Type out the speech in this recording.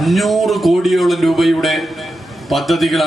500 കോടിയോളം രൂപയുടെ പദ്ധതികളാണ്.